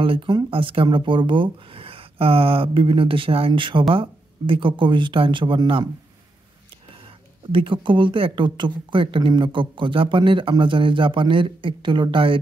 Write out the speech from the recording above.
আলাইকুম। আজকে আমরা পড়ব বিভিন্ন দেশের আইনসভা, দ্বিকক্ষ বিশিষ্ট আইনসভার নাম। দ্বিকক্ষ বলতে একটা উচ্চকক্ষ, একটা নিম্নকক্ষ। জাপানের আমরা জানি জাপানের একটি হলো ডায়েট।